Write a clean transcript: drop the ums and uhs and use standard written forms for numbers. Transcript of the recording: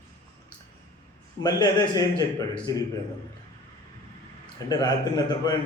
మళ్ళీ అదే సేమ్ చెప్పాడు, చిరిగిపోయింది అన్నమాట. అంటే రాత్రి నిద్రపోయిన.